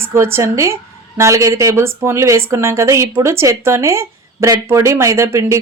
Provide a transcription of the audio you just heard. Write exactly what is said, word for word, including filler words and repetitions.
వేసుకోవచ్చండి. నాలుగైదు టేబుల్ స్పూన్లు వేసుకున్నాం కదా. ఇప్పుడు చేత్తోనే బ్రెడ్ పొడి, మైదా పిండి.